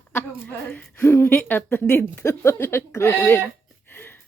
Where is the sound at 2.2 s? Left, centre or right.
Left.